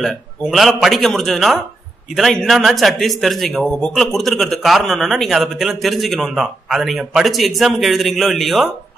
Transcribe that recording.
உங்களால படிக்க முடிஞ்சதுன்னா இதெல்லாம் என்னன்னாச்சும் அட்லீஸ்ட் தெரிஞ்சுங்க. உங்க புக்ல கொடுத்துருக்கிறதுக்கு காரணம் என்னன்னா நீங்க அதை பத்தி எல்லாம் தெரிஞ்சுக்கணும் தான். அதை நீங்க படிச்சு எக்ஸாமுக்கு எழுதுறீங்களோ இல்லையோ.